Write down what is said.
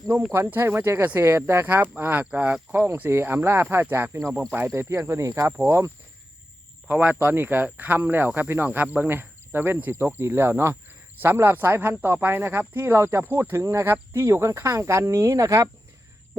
หนุ่มขวัญชัยหัวใจเกษตรนะครับกับข้องสีอำลาผ้าจากพี่น้องปองไปไปเพียงเท่านี้ครับผม เพราะว่าตอนนี้ก็ค่ำแล้วครับพี่น้องครับเบิ้งเนี่ยตะเว้นสิตกดินแล้วเนาะสำหรับสายพันธุ์ต่อไปนะครับ ที่เราจะพูดถึงนะครับที่อยู่ข้างๆกันนี้นะครับ